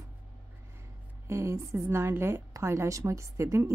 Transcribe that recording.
Sizlerle paylaşmak istedim.